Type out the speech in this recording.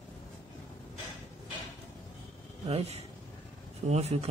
Right? So once you